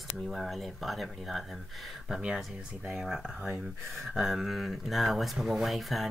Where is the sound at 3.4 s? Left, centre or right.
Centre.